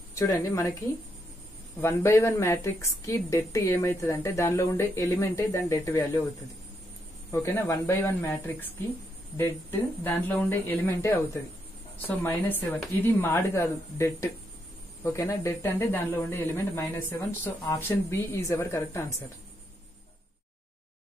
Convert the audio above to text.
చూడండి, మనకి 1 by 1 matrix కి డెట్ ఏమైతుంది అంటే దానిలో ఉండే ఎలిమెంటే దాని డెట్ వాల్యూ అవుతుంది. ఓకేనా? 1 by 1 matrix కి డెట్ దాంట్లో ఉండే ఎలిమెంటే అవుతుంది. సో -7, ఇది మాడ్ కాదు, డెట్. ఓకేనా? డెట్ అంటే దానిలో ఉండే element -7. So option B is our correct answer.